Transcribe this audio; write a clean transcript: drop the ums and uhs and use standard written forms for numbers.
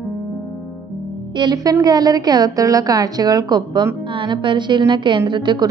Elephant ഗാലറിക്കകത്തുള്ള കാഴ്ചകൾക്കൊപ്പം ആനപരിശീലന കേന്ദ്രത്തെക്കുറിച്ച്.